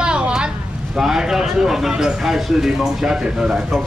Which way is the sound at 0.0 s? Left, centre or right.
Right.